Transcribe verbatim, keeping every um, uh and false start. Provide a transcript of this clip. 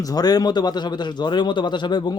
ঝড়ের মতো বাতাস হবে দর্শক, ঝড়ের মতো বাতাস হবে এবং।